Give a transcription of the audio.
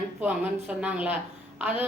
அனுப்புவாங்கன்னு சொன்னாங்களா? அதை.